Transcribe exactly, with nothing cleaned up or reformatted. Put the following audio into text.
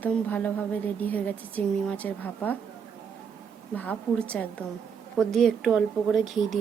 একদম ভালোভাবে রেডি হয়ে গেছে চিংড়ি মাছের ভাপা। ভাপ উড়ছে একদম। উপর দিয়ে একটু অল্প করে ঘি দিয়ে।